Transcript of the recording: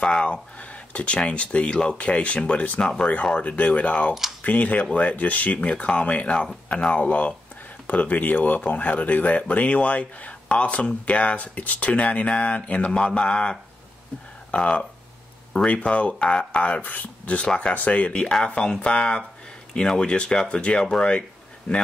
File to change the location, but it's not very hard to do at all. If you need help with that, just shoot me a comment and I'll put a video up on how to do that. But anyway, awesome guys. It's $2.99 in the ModMyi repo. I just like I said, the iPhone 5, you know, we just got the jailbreak. Now